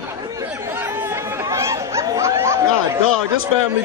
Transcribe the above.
God, dog, this family.